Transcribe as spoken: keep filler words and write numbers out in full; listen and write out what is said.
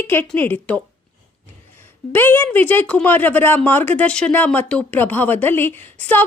Ticket ನೀಡಿತ್ತು. B N Vijay Kumar ಅವರ ಮಾರ್ಗದರ್ಶನ ಮತ್ತು ಪ್ರಭಾವದಲ್ಲಿ.